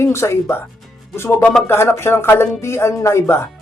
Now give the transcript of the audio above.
Sa iba? Gusto mo ba magkahanap siya ng kalandian na iba?